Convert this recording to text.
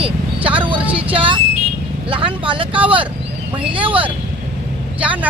4 वर्षीच्या लहान बालकावर, महिलेवर ज्या.